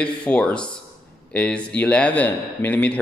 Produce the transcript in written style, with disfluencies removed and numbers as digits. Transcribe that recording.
Force is 11 mm.